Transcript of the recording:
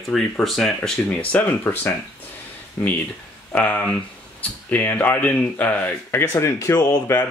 3%, or excuse me, a 7% mead. And I didn't, I guess I didn't kill all the bad